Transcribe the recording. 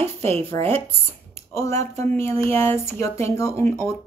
Favorites. Hola, familias, yo tengo un